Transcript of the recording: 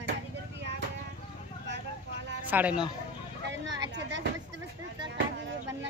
9:30। 9:30, अच्छा, 10 बजते बजते तक आ जाइए बनना।